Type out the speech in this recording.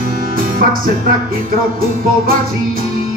Pak se taky trochu povaří.